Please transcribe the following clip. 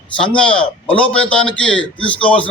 సంఘ బలోపేతానికి తీసుకోవాల్సిన.